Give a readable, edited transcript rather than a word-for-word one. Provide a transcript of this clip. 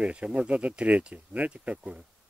Версия, может, это третий. Знаете, какую?